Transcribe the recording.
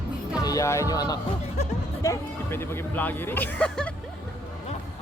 Mahiyain yung anak ko. Hindi. Hindi pwede maging vlogger eh.